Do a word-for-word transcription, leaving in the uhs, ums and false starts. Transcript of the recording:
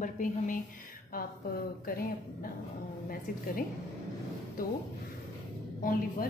पे हमें आप करें, अपना मैसेज करें। तो ओनली वन।